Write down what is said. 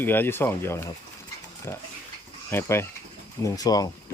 เหลืออยู่ซองเดียวนะครับ ก็ ให้ไป หนึ่งซอง